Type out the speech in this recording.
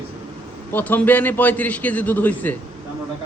প্রথম বিয়ানে 35 কেজি দুধ হয়েছে।